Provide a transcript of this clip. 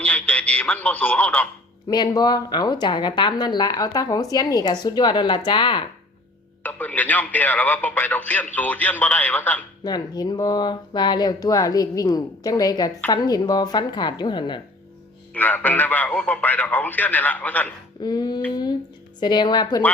ใหญ่ใจดีมันบ่สู้เฮาดอก แม่นบ่เอาจ้าก็ตามนั่นละเอาตาของเซียนนี่ก็สุดยอดแล้วล่ะจ้า แต่เพิ่นก็ยอมแพ้แล้วว่าบ่ไปดอกเซียนสู้เซียนบ่ได้ว่าซั่น นั่นเห็นบ่ว่าแล้วตัวเลขวิ่งจังใดก็ฟันเห็นบ่ฟันขาดอยู่หั่นน่ะ น่ะเพิ่นเลยว่าโอ้บ่ไปดอกเอาของเซียนนี่ล่ะว่าซั่น แสดงว่าเพิ่น